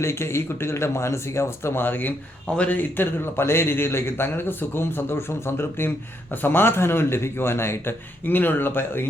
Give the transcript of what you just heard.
ഈ കുട്ടികളുടെ മാനസികാവസ്ഥ മാറുകയും അവർ ഇത്തരത്തിലുള്ള പല രീതികളിലേക്കും തങ്ങൾക്ക് സുഖവും സന്തോഷവും സംതൃപ്തിയും സമാധാനവും ലഭിക്കുവാനായിട്ട് ഇങ്ങനെയുള്ള.